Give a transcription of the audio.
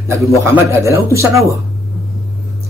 Nabi Muhammad adalah utusan Allah.